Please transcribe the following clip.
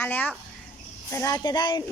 แล้ว แต่เราจะได้